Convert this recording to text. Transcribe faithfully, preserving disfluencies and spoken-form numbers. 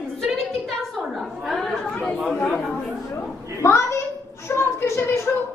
Süre bittikten sonra. Mavi şu alt köşe ve şu.